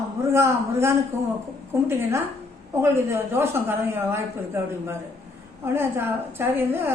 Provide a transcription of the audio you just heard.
முருகா முருகான்னு கும்பிட்டீங்கன்னா உங்களுக்கு இது தோஷம் கரைய வாய்ப்பு இருக்குது அப்படிம்பாரு. உடனே சரி வந்து.